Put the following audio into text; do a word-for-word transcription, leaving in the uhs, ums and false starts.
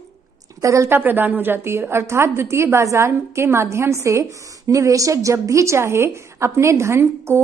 तरलता प्रदान हो जाती है। अर्थात द्वितीय बाजार के माध्यम से निवेशक जब भी चाहे अपने धन को।